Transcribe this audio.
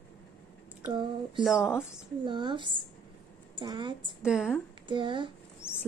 Goes loves loves that the the.